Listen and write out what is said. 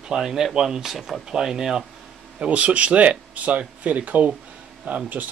Playing that one, so if I play now, it will switch to that. So fairly cool. Just